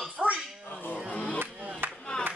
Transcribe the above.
Free.